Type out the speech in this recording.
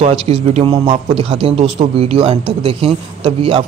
तो आज की इस वीडियो में हम आपको दिखाते हैं दोस्तों, वीडियो एंड तक देखें तभी आप।